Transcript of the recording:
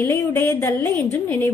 நிலையுடையதல்ல என்றும் நினைவு.